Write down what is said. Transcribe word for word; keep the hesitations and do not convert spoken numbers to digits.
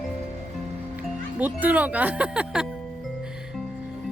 못 들어가.